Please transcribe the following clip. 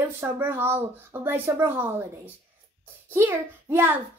Of my summer holidays. Here we have